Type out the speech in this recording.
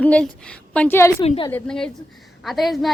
Guys, 45 मिनटं आलेत ना गाईज. आता गाईज मी.